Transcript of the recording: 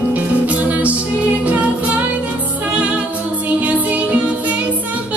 Mana Chica vai dançar, Sinhazinha vem.